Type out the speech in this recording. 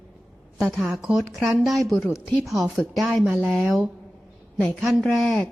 ตถาคตครั้นได้บุรุษที่พอฝึกได้มาแล้ว ในขั้นแรก